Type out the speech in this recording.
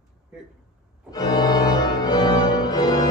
Here.